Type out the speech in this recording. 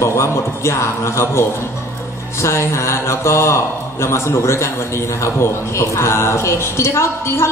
บอกว่าหมดทุกอย่างนะครับผม ใช่ฮะ แล้วก็เรามาสนุกด้วยกันวันนี้นะครับผมขอบคุณครับ โอเค ဒီတစ်ခေါက်။